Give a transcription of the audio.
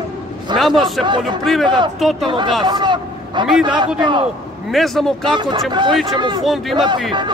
Nama se poljoprivreda totalno gasi. Mi na godinu ne znamo kako ćemo, koji ćemo fond imati.